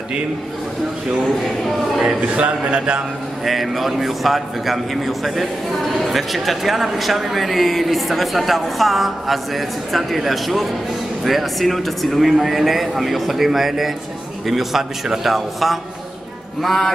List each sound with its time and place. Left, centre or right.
2.2 s a man's voice: right
3.4 s a man's voice: centre
16.6 s a sound: centre